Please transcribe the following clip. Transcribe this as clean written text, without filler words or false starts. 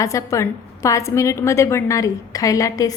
आज आपण 5 मिनिटमध्ये बनणारी खायला टेस्टी.